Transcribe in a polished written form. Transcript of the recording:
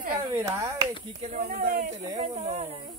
Mira, Kike le va a mandar un teléfono.